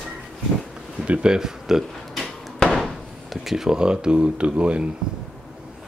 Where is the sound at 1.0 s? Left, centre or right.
Right.